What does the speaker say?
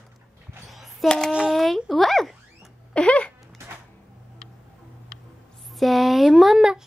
Say what? Say mama.